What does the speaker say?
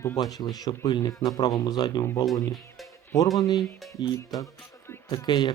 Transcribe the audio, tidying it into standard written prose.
Побачили, що пильник на правому задньому балоні порваний і таке, як.